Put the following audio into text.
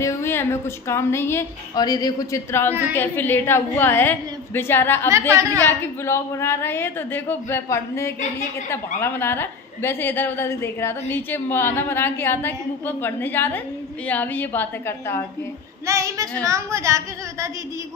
हुए हमें कुछ काम नहीं है। और ये देखो चित्रांशु कैसे लेटा हुआ है बेचारा। अब देख लिया कि ब्लॉग बना रहे हैं तो देखो पढ़ने के लिए कितना बहाना बना रहा है। वैसे इधर उधर देख रहा था, नीचे बहाना बना के आता कि मुँह पर पढ़ने जा रहे हैं, यहाँ भी ये बातें करता आके। नहीं मैं सुनाऊंगा जाके श्वेता दीदी को।